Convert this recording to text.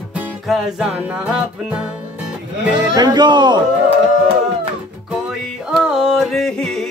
खजाना अपना, मेरा कोई और ही।